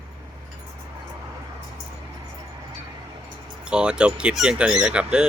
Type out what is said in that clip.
ขอจบคลิปเพียงเท่านี้นะครับเด้อ